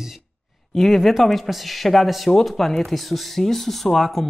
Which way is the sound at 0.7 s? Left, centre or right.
Centre.